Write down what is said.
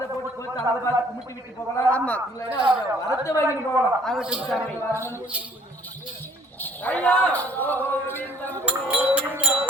போட்டு கோத்து அழகு பார்த்து கும்பிட்டு விட்டு போகலாம். ஆமா. இல்லைன்னா அவருடைய வரத்தை வாங்கிட்டு போகலாம். ஆகட்டும் சாமி. ஐயா கோவிந்தம் கோவிந்தம்.